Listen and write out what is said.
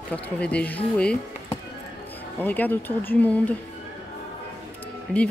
On peut retrouver des jouets. On regarde autour du monde. Livre.